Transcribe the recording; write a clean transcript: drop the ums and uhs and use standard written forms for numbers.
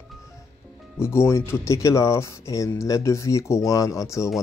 We're going to take it off and let the vehicle run until